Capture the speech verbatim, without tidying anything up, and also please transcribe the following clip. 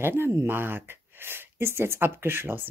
Brennen mag, ist jetzt abgeschlossen.